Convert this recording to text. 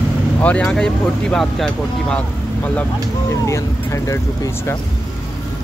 और यहाँ का ये 40 भात का है, 40 भात मतलब इंडियन 100 रुपीज़ का।